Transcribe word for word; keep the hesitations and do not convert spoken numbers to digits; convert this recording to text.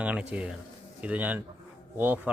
അങ്ങനെ ചെയ്യുകയാണ്. ഇത് ഞാൻ ഓഫർ.